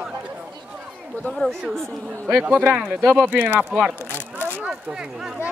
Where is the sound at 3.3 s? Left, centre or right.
Right.